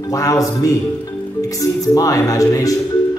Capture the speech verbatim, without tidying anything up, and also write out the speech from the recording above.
Wows me, exceeds my imagination.